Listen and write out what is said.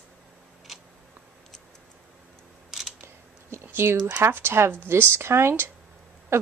You have to have this kind of